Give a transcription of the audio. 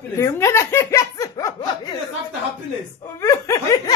Rimwe na rimwe. Happiness after happiness.